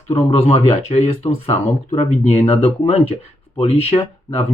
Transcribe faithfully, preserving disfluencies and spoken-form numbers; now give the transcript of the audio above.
Którą rozmawiacie, jest tą samą, która widnieje na dokumencie. W polisie na.